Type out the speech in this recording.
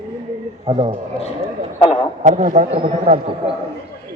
Hello. Hello. Hello, 4.